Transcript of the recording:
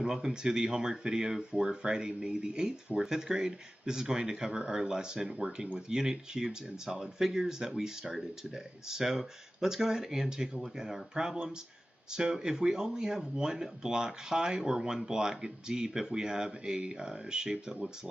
And welcome to the homework video for Friday, May the 8th for 5th grade. This is going to cover our lesson working with unit cubes and solid figures that we started today. So let's go ahead and take a look at our problems. So if we only have one block high or one block deep, if we have a shape that looks